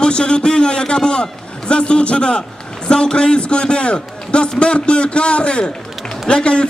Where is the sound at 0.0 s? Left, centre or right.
Left.